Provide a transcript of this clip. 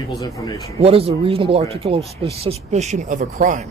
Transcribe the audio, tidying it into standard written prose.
People's information. What is the reasonable articulable suspicion of a crime?